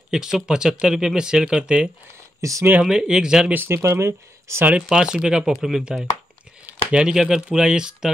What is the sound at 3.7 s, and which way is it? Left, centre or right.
Speech, right.